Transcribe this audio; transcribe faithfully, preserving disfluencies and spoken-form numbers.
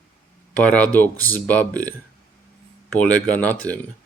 Paradoks baby polega na tym,